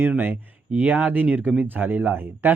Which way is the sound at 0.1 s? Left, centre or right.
Right.